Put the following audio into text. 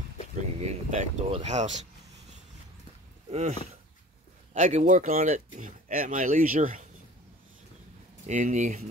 Bringing in the back door of the house. I could work on it at my leisure in the